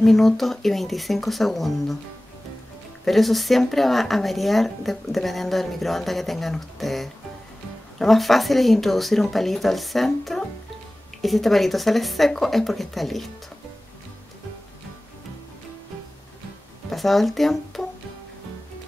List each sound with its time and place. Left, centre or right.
0.0 s speech: centre
3.1 s speech: centre
16.9 s speech: centre